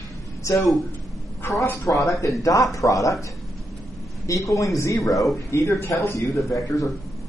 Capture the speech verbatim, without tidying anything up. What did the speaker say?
So cross product and dot product equaling zero either tells you the vectors are